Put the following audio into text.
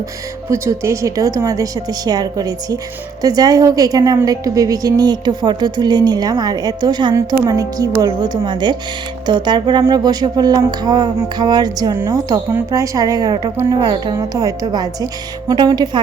পুচুতে, সেটাও তোমাদের সাথে শেয়ার করেছি। তো যাই হোক, এখানে আমরা একটু বেবিকে নিয়ে একটু ফটো তুলে নিলাম। আর এত শান্ত, মানে কি বলবো তোমাদের। তো তারপর আমরা বসে পড়লাম খাওয়ার জন্য। তখন প্রায় 11:30 11:45টার মতো হয়তো বাজে, মোটামুটি।